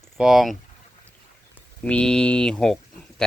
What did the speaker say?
ฟอง มีหก แต